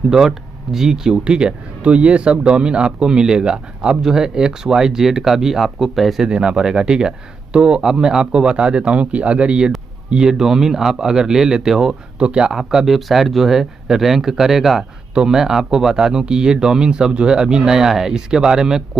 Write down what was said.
.gq, ठीक है। तो ये सब डोमेन आपको मिलेगा। अब जो है XYZ का भी आपको पैसे देना पड़ेगा, ठीक है। तो अब मैं आपको बता देता हूँ कि अगर ये डोमेन आप अगर ले लेते हो तो क्या आपका वेबसाइट जो है रैंक करेगा। तो मैं आपको बता दूं कि ये डोमेन सब जो है अभी नया है, इसके बारे में।